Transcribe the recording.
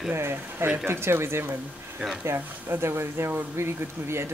Yeah. I have a picture with him and yeah, oh, they were really good movie. I